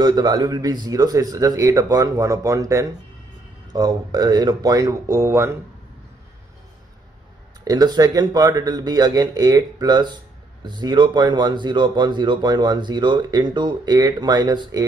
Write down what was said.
The value will be 0, so it's just 8 upon 1 upon 10, 0.01. In the second part, it will be again 8 plus 0.10 upon 0.10 into 8 minus 8.